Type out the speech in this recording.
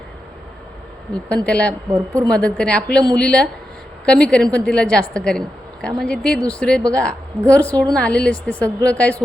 मी पण त्याला भरपूर मदत करेन. आपल्या मुलीला कमी करेन पण तिला जास्त करेन. का म्हणजे ते दुसरे बघा घर सोडून आलेलेच, ते सगळं काय.